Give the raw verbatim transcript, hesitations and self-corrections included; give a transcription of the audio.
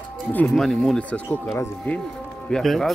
Мусульмане молятся сколько раз в день? Пять раз.